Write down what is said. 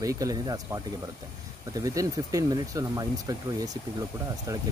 Vehicle ಏನಿದೆ ಆ ಸ್ಪಾಟಿಗೆ ಬರುತ್ತೆ. ಮತ್ತು ವಿತಿನ್ 15 ಮಿನಿಟ್ಸು ನಮ್ಮ ಇನ್ಸ್ಪೆಕ್ಟ್ರು, ACPಗಳು ಕೂಡ ಸ್ಥಳಕ್ಕೆ.